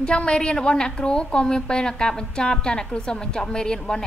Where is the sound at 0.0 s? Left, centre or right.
Left.